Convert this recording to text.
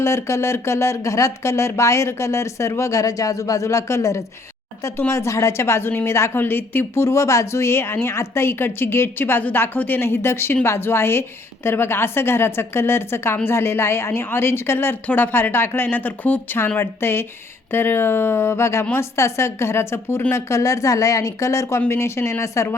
Colour colour colour, घरात colour, बाहेर colour, सर्व घराच्या आजूबाजूला कलरच. आता तुम्हाला झाडाच्या बाजूने मी दाखवली ती पूर्व बाजू आहे आणि आता इकडची गेटची बाजू दाखवते ना, ही दक्षिण बाजू आहे. तर बघा, असं घराचं कलरचं काम झालेलं आहे आणि ऑरेंज कलर थोडाफार टाकलाय ना, तर खूप छान वाटतंय. तर बघा, मस्त असं घराचं पूर्ण कलर झाला आहे आणि कलर कॉम्बिनेशन आहे ना सर्व.